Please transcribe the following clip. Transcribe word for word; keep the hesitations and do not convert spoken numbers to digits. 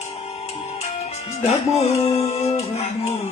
Gagbo, gagbo.